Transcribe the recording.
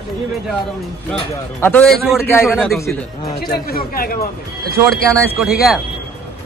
ये मैं जा रहा हूँ, जा रहा हूँ। हाँ तो ये छोड़ के आएगा ना दीक्षित। हाँ, छोड़ के आएगा वहाँ पे। छोड़ के आना इसको, ठीक है।